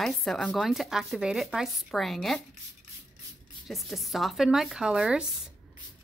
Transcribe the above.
So I'm going to activate it by spraying it just to soften my colors.